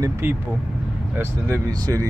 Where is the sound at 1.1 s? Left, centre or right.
Right.